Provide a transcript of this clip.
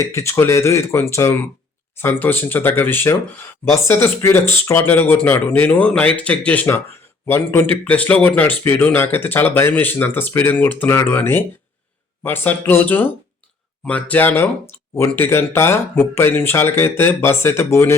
ఎక్కించుకోలేదు. ఇది కొంచెం సంతోషించదగ్గ విషయం. బస్సు అయితే స్పీడ్ ఎక్స్ట్రాడినరీగా కొట్టినాడు. నేను నైట్ చెక్ చేసిన 120 ప్లస్లో కొట్టినాడు స్పీడు. నాకైతే చాలా భయం వేసింది అంత స్పీడ్ ఏం కొడుతున్నాడు అని. మరుసటి రోజు మధ్యాహ్నం 1:30 బస్సు అయితే.